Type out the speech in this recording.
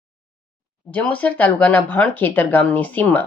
જંબુસર તાલુકાના ભાણખેતર ગામની સીમમાં.